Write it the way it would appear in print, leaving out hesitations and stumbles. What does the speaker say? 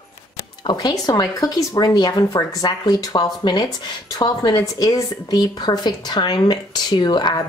Okay, so my cookies were in the oven for exactly 12 minutes. 12 minutes is the perfect time to